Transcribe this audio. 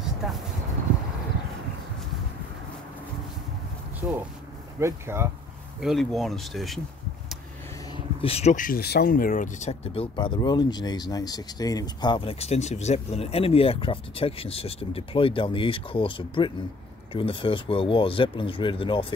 Staff. So, Redcar early warning station. This structure is a sound mirror detector built by the Royal Engineers in 1916. It was part of an extensive Zeppelin and enemy aircraft detection system deployed down the east coast of Britain during the First World War. Zeppelins raided the north